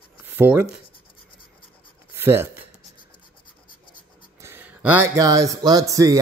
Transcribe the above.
Fourth, fifth. All right, guys, let's see.